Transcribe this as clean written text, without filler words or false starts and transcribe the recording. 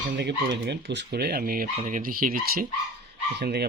এখান থেকে পড়ে নেবেন পুশ করে, আমি আপনাদেরকে দেখিয়ে দিচ্ছি। এখান থেকে।